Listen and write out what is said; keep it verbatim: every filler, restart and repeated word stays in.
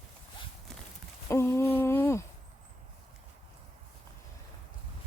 อืม